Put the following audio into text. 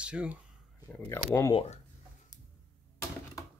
Two, and we got one more.